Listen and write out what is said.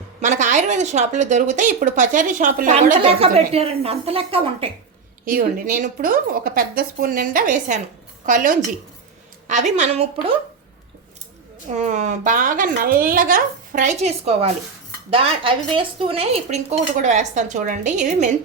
మనకు ఆయుర్వేద షాపులో దొరుకుతాయి. ఇప్పుడు పచారీ షాపుల్లో కూడా అంత లెక్క దొరుకుతున్నాయి. పెట్టారండి, అంత లెక్క ఉంటాయి. ఇవ్వండి, నేను ఇప్పుడు ఒక పెద్ద స్పూన్ నిండా వేశాను కలోంజీ. అవి మనం ఇప్పుడు బాగా నల్లగా ఫ్రై చేసుకోవాలి. అవి వేస్తూనే ఇప్పుడు ఇంకొకటి కూడా వేస్తాను చూడండి. ఇవి.